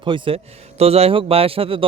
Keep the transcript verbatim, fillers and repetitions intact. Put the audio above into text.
হয়েছে। তো যাই হোক, ভাইয়ের সাথে।